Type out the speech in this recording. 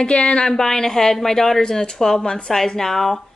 Again, I'm buying ahead. My daughter's in a 12-month size now.